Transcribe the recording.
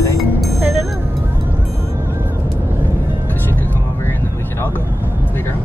I don't know. Because she could come over and then we could all go later on.